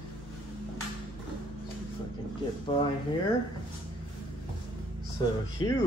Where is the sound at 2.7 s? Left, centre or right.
Centre.